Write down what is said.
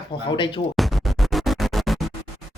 พอเขาได้โชค